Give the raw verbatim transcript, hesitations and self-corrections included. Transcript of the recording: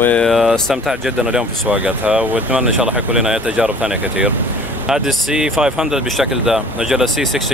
واستمتعت جدا اليوم في سواقتها، وأتمنى ان شاء الله حيكون لنا تجارب ثانية كثير. هذه ال C خمسمية بالشكل ده، نجي C ستين.